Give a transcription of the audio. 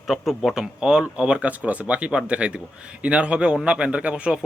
Top to bottom all over কাজ করা আছে। বাকি পার্ট দেখাই দিব। ইনার হবে ওন্না, প্যান্টের কাপড় সহ।